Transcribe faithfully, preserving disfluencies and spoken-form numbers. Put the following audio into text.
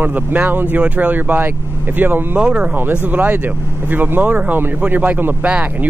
To the mountains, you want to trailer your bike. If you have a motorhome, this is what I do. If you have a motorhome and you're putting your bike on the back and you